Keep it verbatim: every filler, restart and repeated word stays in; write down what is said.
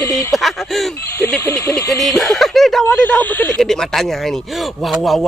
Kedip. Kedip, kedip, kedip, kedip. Ada dah, ada dah, kedip, kedip matanya ini. Wow, wow, wow.